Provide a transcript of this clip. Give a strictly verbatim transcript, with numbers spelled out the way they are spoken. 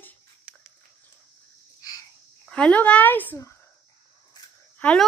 Hello guys, hello.